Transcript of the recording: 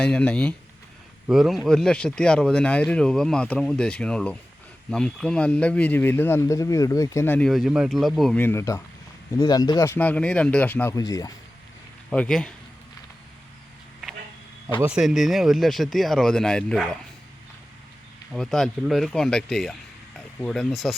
കഴിഞ്ഞിട്ടുണ്ടെങ്കിൽ വെറും 1,60,000 രൂപ മാത്രം ഉദ്ദേശിക്കണുള്ളൂ. നമുക്ക് നല്ല വിരിവിൽ നല്ലൊരു വീട് വയ്ക്കാൻ അനുയോജ്യമായിട്ടുള്ള ഭൂമിയുണ്ട് കേട്ടോ. ഇനി രണ്ട് കഷ്ണാക്കണമെങ്കിൽ രണ്ട് കഷ്ണാക്കും ചെയ്യാം. ഓക്കെ, അപ്പോൾ സെൻറ്റിന് 1,60,000 രൂപ. അപ്പോൾ താല്പര്യമുള്ളവർ കോൺടാക്റ്റ് ചെയ്യാം. കൂടെ ഒന്ന്.